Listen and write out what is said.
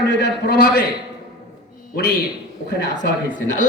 এটার প্রভাবে উনি ওখানে আছাড় খাইছেন।